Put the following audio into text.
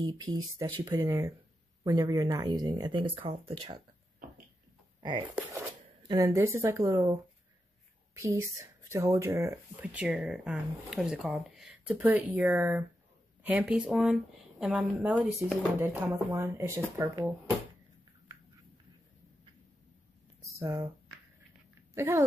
Piece that you put in there whenever you're not using. I think it's called the chuck. All right. And then this is like a little piece to hold your, put your, what is it called? To put your handpiece on. And my MelodySusie one did come with one. It's just purple. So they kind of